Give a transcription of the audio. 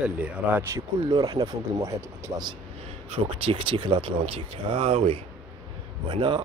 اللي راه هادشي كله رحنا فوق المحيط الأطلسي، فوق تيك تيك l'Atlantique. Oui، وهنا.